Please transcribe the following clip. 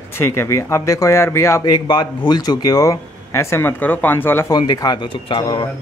ठीक है भैया। अब देखो यार भैया, आप एक बात भूल चुके हो, ऐसे मत करो, 500 वाला फ़ोन दिखा दो चुपचाप।